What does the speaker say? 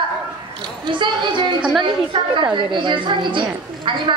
鼻に引っ掛けてあげればいいのにね。